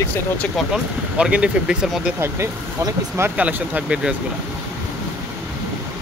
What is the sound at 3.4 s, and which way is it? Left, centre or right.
Speech, right.